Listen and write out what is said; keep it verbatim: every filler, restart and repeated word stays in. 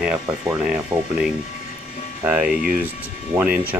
Half by four and a half opening. I used one inch.